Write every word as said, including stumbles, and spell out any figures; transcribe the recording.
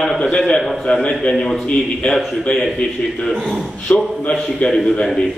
Az ezerhatszáznegyvennyolc évi első bejegyzésétől sok nagy sikerű növendéke.